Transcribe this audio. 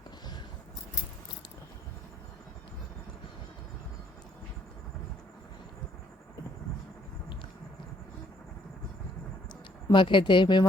మాకైతే మేము.